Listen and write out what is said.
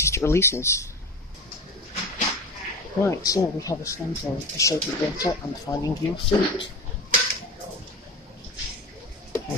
Just it releases. Right, so we have a stencil, The Shape of Water and Finding Your Feet.